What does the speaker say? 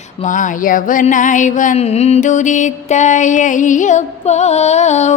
மாயவனாய் வந்துதித்தாய் Ayyappa.